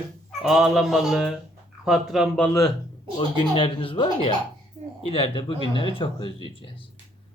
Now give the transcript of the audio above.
Ağlamalı, patrambalı o günleriniz var ya. İleride bu günleri çok özleyeceğiz.